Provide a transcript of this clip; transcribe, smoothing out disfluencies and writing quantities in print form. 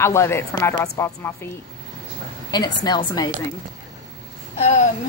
I love it for my dry spots on my feet. And it smells amazing.